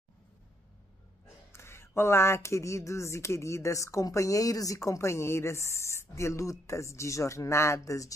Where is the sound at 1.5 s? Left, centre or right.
Left.